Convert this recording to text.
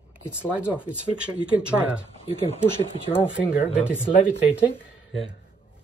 It slides off. It's friction. You can try it. You can push it with your own finger that it's levitating. Yeah.